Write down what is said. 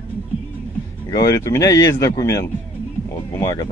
Говорит, у меня есть документ. Вот бумага.